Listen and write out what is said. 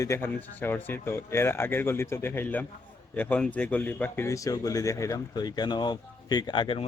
দেখানোর চেষ্টা করছি। তো এর আগের গলি তো দেখাইলাম, এখন যে গলি বাকি রয়েছে ও গলি দেখাইলাম। তো এখানেও ঠিক আগের।